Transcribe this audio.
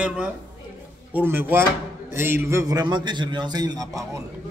Loin pour me voir et il veut vraiment que je lui enseigne la parole.